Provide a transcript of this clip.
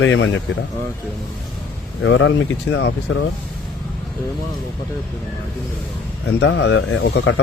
ఏమని చెప్పిరా? చేయమని. ఎవరాలు మీకు ఇచ్చింది ఆఫీసర్ ఎవరు? ఏమో, ఒకటే చెప్పారు, నాకేం తెలియదు. ఎంత అదే ఒక కట్ట?